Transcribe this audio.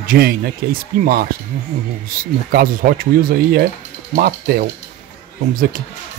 Jam, né, que é Spin Master, né? No caso os Hot Wheels aí é Mattel. Vamos aqui.